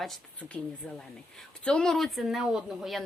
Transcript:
Бачите, цукіні зелений. В цьому році не одного я.